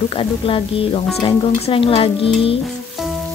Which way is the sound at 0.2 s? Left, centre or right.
Left.